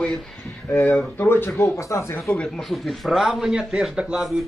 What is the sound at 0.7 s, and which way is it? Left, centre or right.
Speech, centre.